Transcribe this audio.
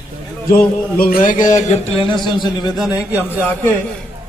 जो लोग रह गए गिफ्ट लेने से, उनसे निवेदन है कि हमसे आके।